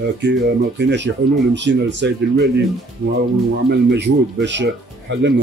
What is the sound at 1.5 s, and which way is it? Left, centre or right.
Speech, right.